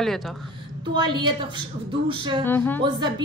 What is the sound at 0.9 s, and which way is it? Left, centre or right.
A woman's voice, centre.